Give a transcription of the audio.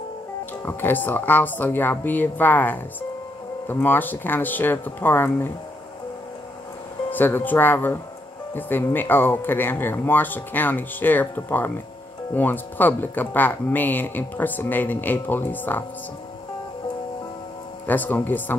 Okay, so also, y'all be advised, the Marshall County Sheriff Department said the driver is they, oh, okay, down here. Marshall County Sheriff Department warns public about man impersonating a police officer. That's going to get some.